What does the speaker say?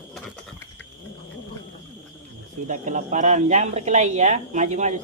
Sudah kelaparan, jangan berkelahi ya. Maju-maju.